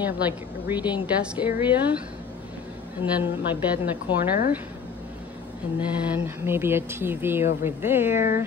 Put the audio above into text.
I have like a reading desk area, and then my bed in the corner, and then maybe a TV over there.